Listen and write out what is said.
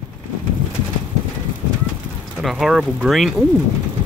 It's got a horrible green. Ooh.